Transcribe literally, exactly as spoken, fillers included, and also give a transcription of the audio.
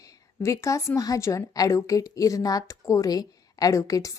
Vikas Mahajan, advocate Irnath Kore, advocate.